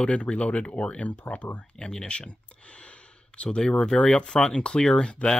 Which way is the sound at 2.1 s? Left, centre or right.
Left.